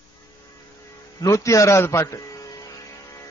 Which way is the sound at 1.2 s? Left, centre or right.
Left.